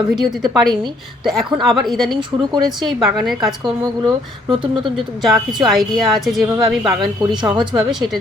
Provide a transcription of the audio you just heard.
Video দিতে পারিনি। তো এখন আবার ইদানিং শুরু করেছি এই বাগানের কাজকর্মগুলো, নতুন নতুন যা কিছু আইডিয়া আছে, যেভাবে আমি বাগান করি সহজভাবে সেটা।